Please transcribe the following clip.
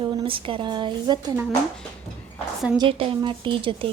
ನಮಸ್ಕಾರ. ಇವತ್ತು ನಾನು ಸಂಜೆ ಟೈಮ ಟೀ ಜೊತೆ.